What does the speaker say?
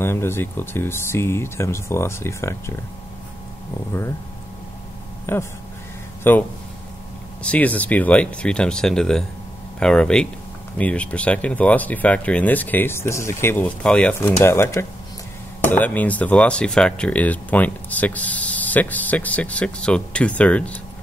Lambda is equal to c times the velocity factor over f. So c is the speed of light, 3 times 10 to the power of 8 meters per second. Velocity factor in this case, this is a cable with polyethylene dielectric. So that means the velocity factor is 0.66666, so 2/3.